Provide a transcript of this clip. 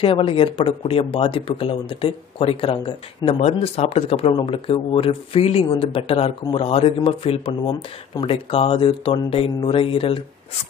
ஏற்படக்கூடிய பாதிப்புகளை வந்துட்டு குறைக்கிறாங்க. இந்த மருந்து சாப்பிட்டதுக்கப்புறம் நம்மளுக்கு ஒரு ஃபீலிங் வந்து பெட்டராக இருக்கும், ஒரு ஆரோக்கியமாக ஃபீல் பண்ணுவோம். நம்மளுடைய காது, தொண்டை, நுரையீரல்,